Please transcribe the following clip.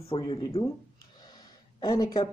Voor jullie doen. En ik heb